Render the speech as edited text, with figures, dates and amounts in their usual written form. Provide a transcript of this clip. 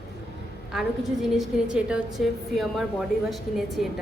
আরও কিছু জিনিস কিনেছি, এটা হচ্ছে ফিয়ামার বডি ওয়াশ কিনেছি। এটা।